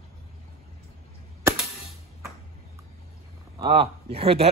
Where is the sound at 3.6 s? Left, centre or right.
Centre.